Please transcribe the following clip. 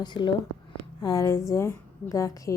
ছিল। আর এই যে গাখি।